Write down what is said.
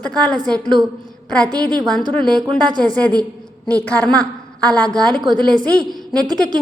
పుస్తకాల సెట్లు ప్రతీదీ వంతులు లేకుండా చేసేది. నీ కర్మ, అలా గాలి కొదిలేసి నెత్తికెక్కి.